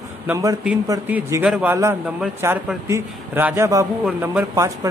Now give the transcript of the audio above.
Number 3 पर थी जिगर वाला, नंबर 4 पर थी राजा बाबू और नंबर 5 पर।